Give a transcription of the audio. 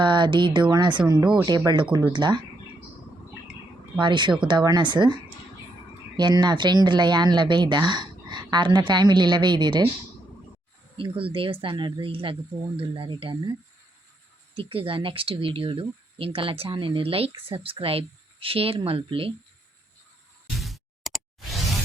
ದೀದ್ ಒಣಸ್ ಉಂಡು ಟೇಬಲ್ಡ್ ಕುಲ್ಲುದ್ಲ. ಬಾರಿ ಶೋಕುದ ಒಣಸ್. ಎನ್ನ ಫ್ರೆಂಡ್ ಲ ಯಾನ್ಲ ಬೈದ, ಆರ್ನ ಫ್ಯಾಮಿಲಿಲ ಬೈದೆರ್. ಎಂಕುಲು ದೇವಸ್ಥಾನಡ್ದ್ ಇಲ್ಲಗ್ ಪೋವೊಂದುಲ್ಲ return. ತಿಕ್ಕುಗ next ವಿಡಿಯೋಡು. ಎಂಕಲ್ನ channel like, subscribe, share ಮಲ್ಪುಲೆ.